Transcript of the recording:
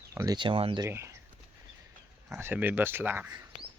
ઓલી છે વાંદરી. આ છે બે બસલા.